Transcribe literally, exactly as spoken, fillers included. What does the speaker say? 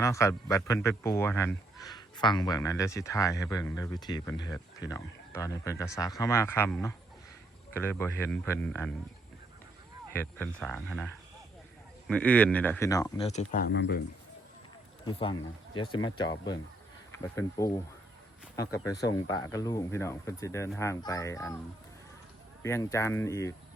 เนาะค่ะบัดเพิ่นไปปูอันนั้น ฟังเบื้องนั้นเดี๋ยวสิถ่ายให้เบิ่งเด้อวิธีเพิ่นเฮ็ดพี่น้อง ตอนนี้เพิ่นก็ซักเข้ามาค่ำเนาะ ก็เลยบ่เห็นเพิ่นอัน เฮ็ดเพิ่นสร้างหั้นนะ มื้ออื่นนี่แหละพี่น้องเดี๋ยวสิพามาเบิ่ง ที่ฟังนะเดี๋ยวสิมาจอบเบิ่ง บัดเพิ่นปู เอาก็ไปส่งป้ากับลูกพี่น้องเพิ่นสิเดินทางไปอัน เวียงจันทน์อีก